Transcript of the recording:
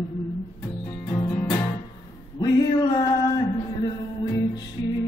We lied and we cheated.